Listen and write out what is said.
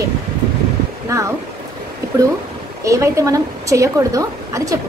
నా ఇప్పుడు ఏవైతే మనం చెయ్యకూడదో అది చెప్పు.